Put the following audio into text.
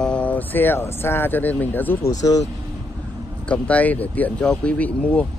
Xe ở xa cho nên mình đã rút hồ sơ cầm tay để tiện cho quý vị mua.